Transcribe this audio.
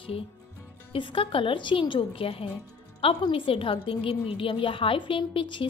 इसका colour change हो गया है। अब हम इसे ढक देंगे मीडियम या हाई फ्लेम पे 6